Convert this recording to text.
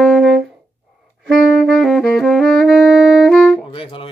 Ok, son lo